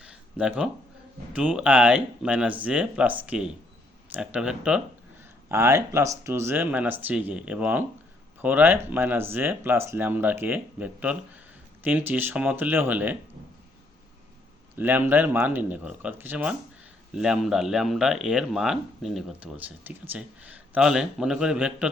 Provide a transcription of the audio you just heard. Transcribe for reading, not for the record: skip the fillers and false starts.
দেখো, two i minus j plus k একটা vector, i plus two j minus three k এবং four i minus j plus lambda k vector তিনটি সমতুল্য হলে ল্যামডার মান নির্ণয় করো। কত, কিসের মান? ল্যামডা, ল্যামডা এর মান নির্ণয় করতে বলছে, ঠিক আছে? তাহলে মনে করি ভেক্টর।